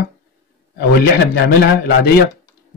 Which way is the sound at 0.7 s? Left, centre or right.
Left.